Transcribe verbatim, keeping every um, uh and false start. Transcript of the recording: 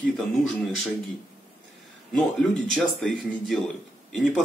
Какие-то нужные шаги. Но люди часто их не делают. И не